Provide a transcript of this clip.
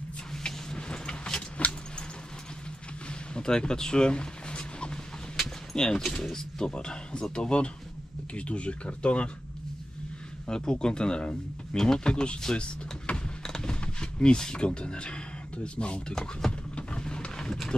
No tak jak patrzyłem, nie wiem, co to jest towar za towar, w jakichś dużych kartonach, ale pół kontenera. Mimo tego, że to jest niski kontener, to jest mało tego. To